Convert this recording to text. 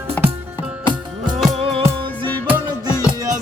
ও জীবন দিয়া।